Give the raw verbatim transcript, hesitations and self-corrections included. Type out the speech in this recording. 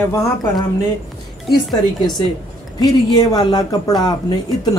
वहां पर हमने इस तरीके से फिर ये वाला कपड़ा आपने इतना।